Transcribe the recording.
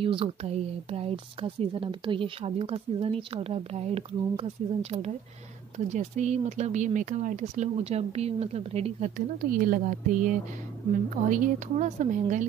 Use होता ही है। Brides का सीज़न, अभी तो ये शादियों का सीज़न ही चल रहा है, ब्राइड ग्रूम का सीज़न चल रहा है। तो जैसे ही मतलब ये मेकअप आर्टिस्ट लोग जब भी मतलब रेडी करते हैं ना तो ये लगाते ही है। और ये थोड़ा सा महंगा है।